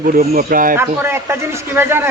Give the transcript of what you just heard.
প্রায়। তারপরে একটা জিনিস কি ভাই জানেন?